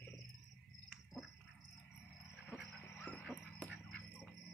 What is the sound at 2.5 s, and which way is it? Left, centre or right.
Cricket, centre.